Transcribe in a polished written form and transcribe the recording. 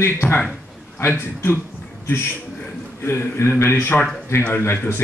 Time. In a very short thing I would like to say.